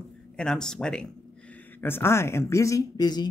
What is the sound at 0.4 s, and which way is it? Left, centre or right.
Speech, centre.